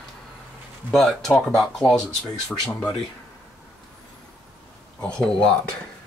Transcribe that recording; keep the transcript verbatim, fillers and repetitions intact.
But talk about closet space for somebody. A whole lot.